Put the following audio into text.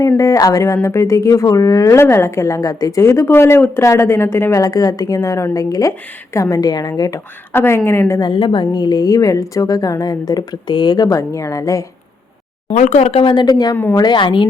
ഉണ്ട്. അവർ വന്നപ്പോഴത്തേക്ക് ഫുള്ള് വിളക്കെല്ലാം കത്തിച്ചു. ഇതുപോലെ ഉത്രാട ദിനത്തിന് വിളക്ക് കത്തിക്കുന്നവരുണ്ടെങ്കിൽ കമൻറ്റ് ചെയ്യണം കേട്ടോ. അപ്പോൾ എങ്ങനെയുണ്ട്? നല്ല ഭംഗിയില്ലേ? ഈ വെളിച്ചമൊക്കെ കാണാൻ എന്തൊരു പ്രത്യേക ഭംഗിയാണല്ലേ. മോൾക്ക് ഉറക്കം വന്നിട്ട് ഞാൻ മോളെ അനിയൻ.